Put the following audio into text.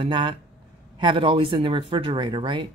And not have it always in the refrigerator, right?